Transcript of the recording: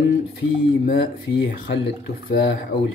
في ماء فيه خل التفاح أو.